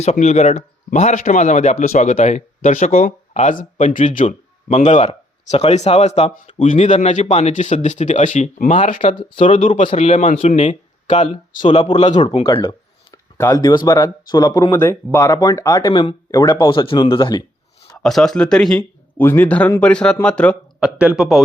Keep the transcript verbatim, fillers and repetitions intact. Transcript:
स्वप्नील गरड, महाराष्ट्र माझामध्ये आपलं स्वागत आहे. दर्शको, आज पंचवीस जून, मंगळवार, सकाळी सहा वाजता उजनी धरणाची पाण्याची सद्यस्थिती अशी. महाराष्ट्रात सर्वदूर पसरलेल्या मान्सूनने काल सोलापूरला झोडपून काढलं. काल दिवसभरात सोलापूरमध्ये बारा पॉईंट आठ एम एम एवढ्या पावसाची नोंद झाली. असं असलं तरीही उजनी धरण परिसरात मात्र अत्यल्प पाऊस.